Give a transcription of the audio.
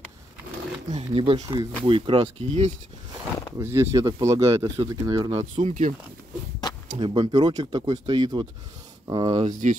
Небольшие сбои краски есть. Здесь, я так полагаю, это все-таки, наверное, от сумки. Бамперочек такой стоит вот. Здесь.